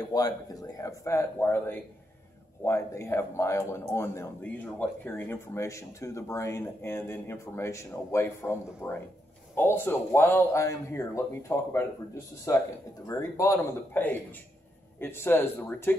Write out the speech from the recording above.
White? Because they have fat. Why are they white? They have myelin on them. These are what carry information to the brain and then information away from the brain. Also, while I am here, let me talk about it for just a second. At the very bottom of the page, it says the